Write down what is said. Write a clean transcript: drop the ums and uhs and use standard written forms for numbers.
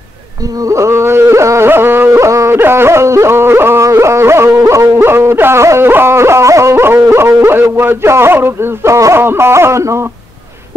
وجار بسامانا.